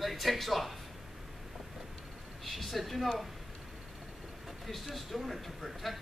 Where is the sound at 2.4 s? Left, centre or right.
Centre.